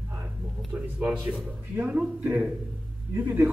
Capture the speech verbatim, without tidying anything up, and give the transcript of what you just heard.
はい、もう本当に素晴らしい方。ピアノって指で。